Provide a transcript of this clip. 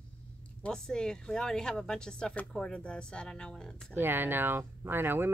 We'll see. We already have a bunch of stuff recorded, though, so I don't know when it's going to Yeah, I know. I know. We